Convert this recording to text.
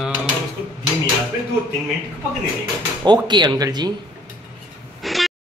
अब हम इसको धीमी आंच पे 2-3 मिनट पकने देंगे। ओके अंकल जी।